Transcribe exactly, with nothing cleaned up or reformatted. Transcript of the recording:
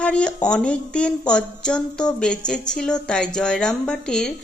অনেক দিন পর্যন্ত বেঁচে ছিল, তাই জয়রামবাটির।